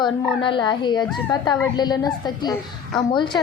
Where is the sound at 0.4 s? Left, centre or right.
Centre.